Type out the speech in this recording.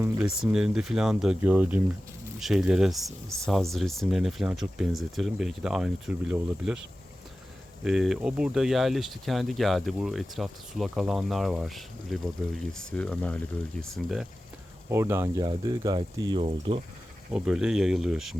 Resimlerinde filan da gördüğüm şeylere, saz resimlerine filan çok benzetirim. Belki de aynı tür bile olabilir. O burada yerleşti, kendi geldi. Bu etrafta sulak alanlar var. Riva bölgesi, Ömerli bölgesinde. Oradan geldi. Gayet de iyi oldu. O böyle yayılıyor şimdi.